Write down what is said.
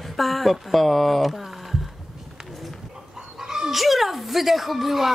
Pa, pa. Pa. Dziura w wydechu była.